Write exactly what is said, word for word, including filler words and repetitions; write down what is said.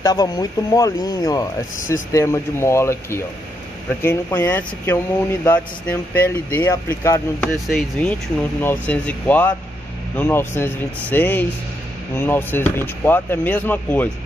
Tava muito molinho, ó, esse sistema de mola aqui, ó. Pra quem não conhece, que é uma unidade de sistema P L D aplicado no dezesseis vinte, no novecentos e quatro, no novecentos e vinte e seis, no novecentos e vinte e quatro, é a mesma coisa.